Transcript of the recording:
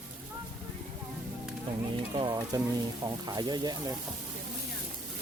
ตรงนี้ก็จะมีของขายเยอะแยะเลยครับ